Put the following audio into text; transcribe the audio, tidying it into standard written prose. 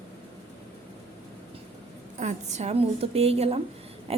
আচ্ছা, মূল তো পেয়ে গেলাম।